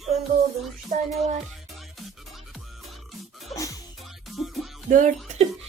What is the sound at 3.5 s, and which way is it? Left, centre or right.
Music, centre.